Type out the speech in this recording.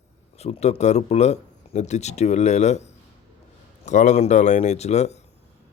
சுத்த கருப்பில், நெத்திச்சிட்டி வெள்ளையில், காலகண்டா லைனேஜில்.